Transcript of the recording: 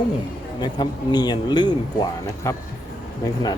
นุ่มนะครับเนียนลื่นกว่านะครับ ในขณะ